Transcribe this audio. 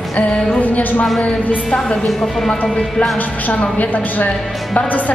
Również mamy wystawę wielkoformatowych plansz w Chrzanowie, także bardzo serdecznie.